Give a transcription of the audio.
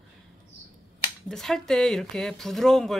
근데 살 때 이렇게 부드러운 걸.